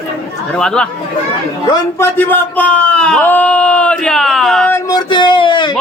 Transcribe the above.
जरा वाजवा. गणपती बाप्पा मोरया. मूर्ती.